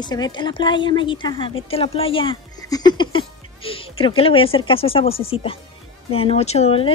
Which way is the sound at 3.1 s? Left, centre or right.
Centre.